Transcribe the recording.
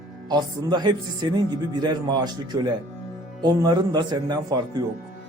Aslında hepsi senin gibi birer maaşlı köle. Onların da senden farkı yok.